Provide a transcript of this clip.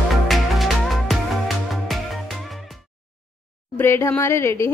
Bread हमारे ready.